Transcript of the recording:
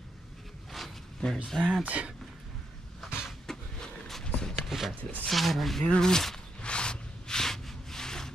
There's that. So let's put that to the side right now.